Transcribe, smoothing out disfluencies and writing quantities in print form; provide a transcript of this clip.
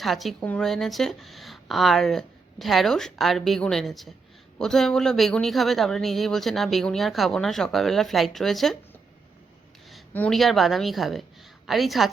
ছাঁচি কুমড়ো এনেছে, আর ঢ্যাঁড়স আর বেগুন এনেছে। প্রথমে বললো বেগুনি খাবে, তারপরে নিজেই বলছে না বেগুনি আর খাবো না, সকালবেলা ফ্লাইট রয়েছে, মুড়ি আর বাদামই খাবে। আর এই ছাঁচি।